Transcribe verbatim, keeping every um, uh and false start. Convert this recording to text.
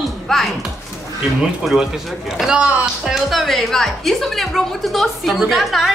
Vai. Fiquei muito curioso com esse aqui, ó. Nossa, eu também, vai. Isso me lembrou muito docinho da Nárnia.